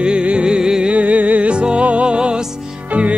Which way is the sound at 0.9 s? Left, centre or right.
Right.